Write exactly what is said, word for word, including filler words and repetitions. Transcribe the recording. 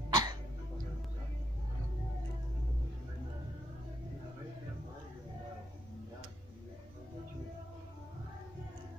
Tienen que pasar los años, ¿verdad? Un poquito más o menos la red de apoyo a la comunidad que vive con V I H.